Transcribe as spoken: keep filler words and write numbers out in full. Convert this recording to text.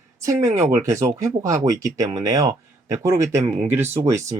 생명력을 계속 회복하고 있기 때문에요. 네, 그러기 때문에 웅기를 쓰고 있습니다.